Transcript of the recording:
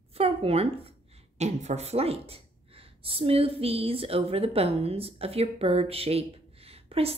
for warmth and for flight. Smooth these over the bones of your bird shape. Press